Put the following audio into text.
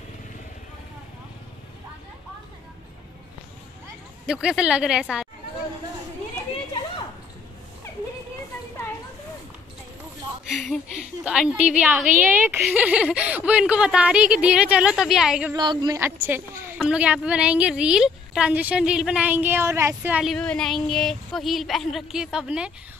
देखो कैसे लग रहा है साथ। धीरे धीरे चलो, धीरे धीरे तभी तो आएगा। तो आंटी भी आ गई है एक, वो इनको बता रही है कि धीरे चलो तभी आएगा व्लॉग में अच्छे। हम लोग यहाँ पे बनाएंगे reel, transition reel बनाएंगे और वैसे वाली भी बनाएंगे। तो हील पहन रखी है सबने।